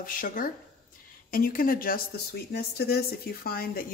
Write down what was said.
Of sugar. And you can adjust the sweetness to this if you find that